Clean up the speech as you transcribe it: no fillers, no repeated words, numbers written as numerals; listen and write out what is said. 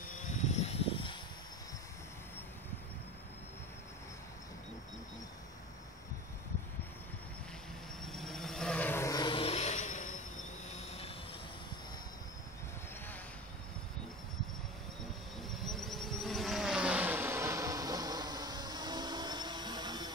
(no speech)